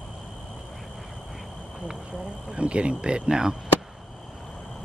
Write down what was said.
I'm getting bit now.